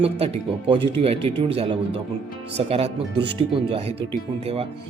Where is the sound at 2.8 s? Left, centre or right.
Right.